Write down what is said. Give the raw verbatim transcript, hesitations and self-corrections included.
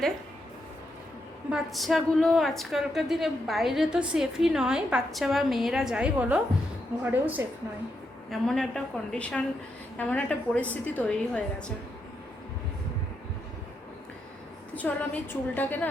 বাচ্চাগুলো আজকালকার দিনে বাইরে তো সেফই নয়, বাচ্চা বা মেয়েরা যাই বলো, ঘরেও সেফ নয়। এমন একটা কন্ডিশান, এমন একটা পরিস্থিতি তৈরি হয়ে গেছে। তো চলো, আমি চুলটাকে না।